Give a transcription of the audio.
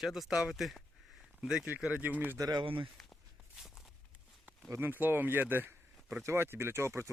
Ще доставити декілька рядів між деревами. Одним словом, є де працювати і біля чого працювати.